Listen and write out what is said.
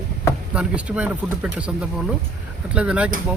దానికి ఇష్టమైన ఫుడ్ పెట్టే సందర్భంలో అట్లే వినాయకుడి బొమ్మ.